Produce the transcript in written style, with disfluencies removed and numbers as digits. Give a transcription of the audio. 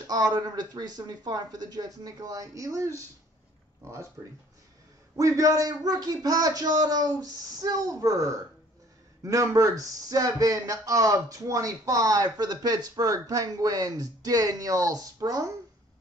Auto number 375 for the Jets, Nikolaj Ehlers. Oh, that's pretty. We've got a rookie patch auto silver, numbered 7 of 25 for the Pittsburgh Penguins, Daniel Sprong.